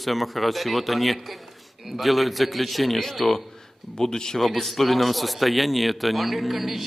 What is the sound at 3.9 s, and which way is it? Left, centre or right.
Speech, left.